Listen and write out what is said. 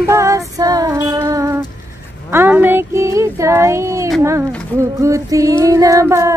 Basa ame ki jaima gugutina.